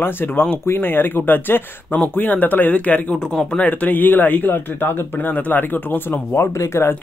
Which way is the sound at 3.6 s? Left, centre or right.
Left.